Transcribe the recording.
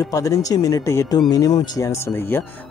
15 minute ഏറ്റവും minimum ചെയ്യാൻ ശ്രമിക്കുക.